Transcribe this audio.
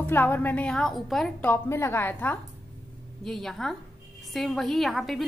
Flower मैंने यहाँ ऊपर टॉप में लगाया था, ये यहाँ सेम वही यहाँ पे भी।